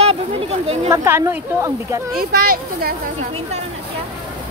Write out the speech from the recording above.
Bumili kang ganyan. Magkano ito ang bigat? Ipa, ito 50 na siya.